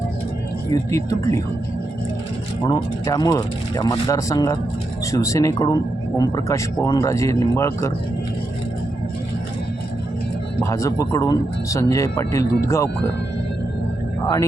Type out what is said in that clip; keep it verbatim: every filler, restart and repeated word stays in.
युती तुटली होती. म्हणून त्यामुळं त्या मतदारसंघात शिवसेनेकडून ओमप्रकाश पवनराजे निंबाळकर, भाजपकडून संजय पाटील दुधगावकर आणि.